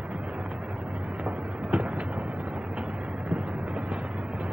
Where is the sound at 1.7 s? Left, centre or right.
Right.